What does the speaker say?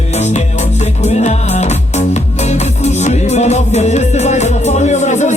Już nie uciekły nam, by wysuszyły. I ponownie wszyscy Państwo falują razem.